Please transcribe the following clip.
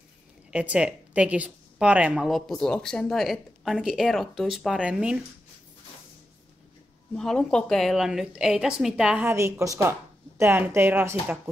Että se tekisi paremman lopputuloksen tai että ainakin erottuisi paremmin. Mä haluan kokeilla nyt. Ei tässä mitään häviä, koska tää nyt ei rasita, kun